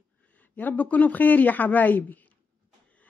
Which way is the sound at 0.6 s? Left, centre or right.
Left.